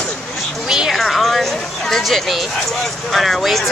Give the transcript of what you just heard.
We are on the jitney on our way to